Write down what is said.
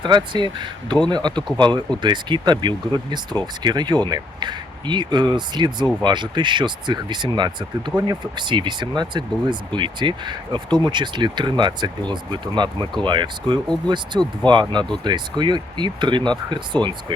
Адміністрації дрони атакували Одеський та Білгород-Дністровський райони. І слід зауважити, що з цих 18 дронів всі 18 були збиті, в тому числі 13 було збито над Миколаївською областю, 2 над Одеською і 3 над Херсонською.